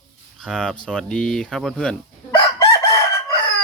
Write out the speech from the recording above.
ครับ สวัสดีครับเพื่อนๆ